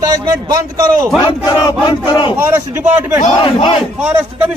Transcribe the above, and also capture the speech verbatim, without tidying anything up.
बंद करो, बंद करो, बंद करो। Forest department, forest.